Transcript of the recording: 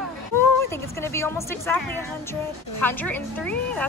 Ooh, I think it's gonna be almost exactly 100. 103, that's